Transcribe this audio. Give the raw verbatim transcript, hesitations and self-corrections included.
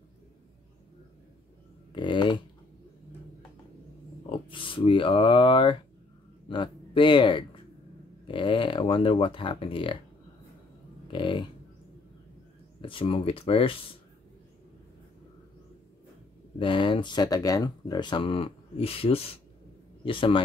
Okay. Oops, we are not paired. Okay, I wonder what happened here. Okay, let's remove it first. Then set again. There's some issues. Just a minor.